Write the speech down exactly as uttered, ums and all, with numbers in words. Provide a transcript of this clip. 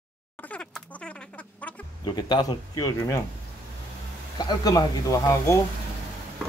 이렇게 따서 끼워주면 깔끔하기도 하고.